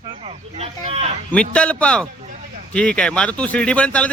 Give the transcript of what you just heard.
मित्तल पाव. ठीक आहे, मग आता तू शिर्डीपर्यंत चालत.